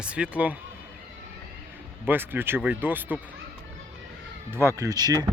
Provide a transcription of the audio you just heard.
Світло, безключовий доступ, два ключі.